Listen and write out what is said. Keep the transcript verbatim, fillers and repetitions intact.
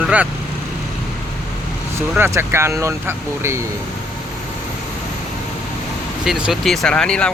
ราช ศูนย์ราชการนนทบุรี สิ้นสุดที่สถานีราม